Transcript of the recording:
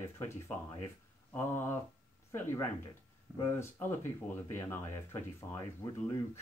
of 25 are fairly rounded, whereas other people with a BMI of 25 would look